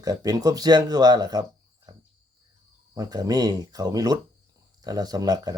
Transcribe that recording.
ก็เป็นความเสี่ยงคือว่าล่ะครับ มันก็มีเขามีหลุดแต่ละสำนักก็